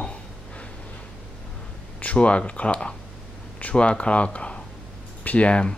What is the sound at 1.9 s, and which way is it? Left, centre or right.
Speech, left.